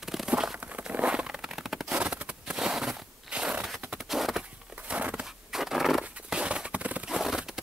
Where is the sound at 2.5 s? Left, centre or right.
Centre.